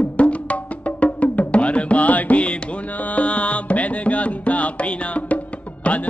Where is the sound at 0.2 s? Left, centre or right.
Left.